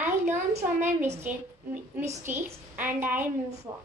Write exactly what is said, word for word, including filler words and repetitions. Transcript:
I learn from my mistake, mistakes and I move on.